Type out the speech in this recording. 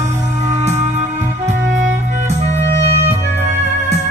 (no speech)